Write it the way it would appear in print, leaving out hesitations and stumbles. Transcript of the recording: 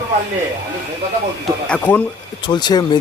তো এখন চলছে।